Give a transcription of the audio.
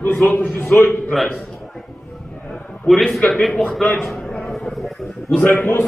Nos outros 18 CRAS. Por isso que é tão importante os recursos.